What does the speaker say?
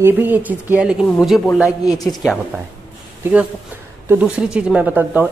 ये भी ये चीज़ किया है, लेकिन मुझे बोल रहा है कि ये चीज़ क्या होता है। ठीक है दोस्तों, तो दूसरी चीज़ मैं बता देता हूँ।